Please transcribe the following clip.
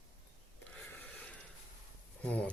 От.